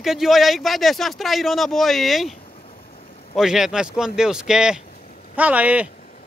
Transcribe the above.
Fica de olho aí que vai descer umas traironas boas aí, hein? Ô, gente, mas quando Deus quer, fala aí.